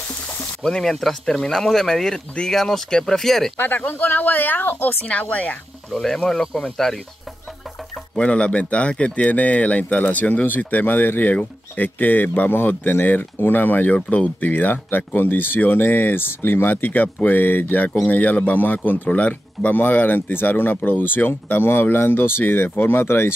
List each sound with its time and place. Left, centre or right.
0.6 s speech: centre
3.5 s speech: left
5.3 s speech: left
5.9 s speech: centre
8.2 s speech: left